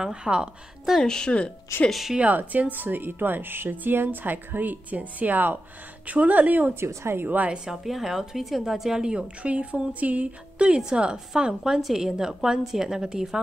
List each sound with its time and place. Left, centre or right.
0.0 s a woman's voice: centre
1.0 s speech: centre
1.9 s a woman's voice: centre
2.1 s a woman's voice: right
6.7 s a woman's voice: right
7.2 s a woman's voice: right
7.4 s a woman's voice: centre
7.7 s a woman's voice: centre